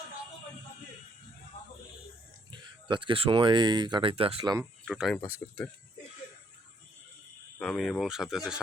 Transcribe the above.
তো আজকে সময় কাটাইতে আসলাম একটু টাইম পাস করতে, আমি এবং সাথে আছে।